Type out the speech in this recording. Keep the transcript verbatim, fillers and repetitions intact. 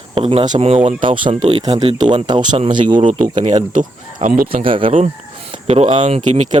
Murag nasa mga one thousand to eight hundred to one thousand man siguro to kaniadto. Ambot lang ka karon. Pero ang chemical.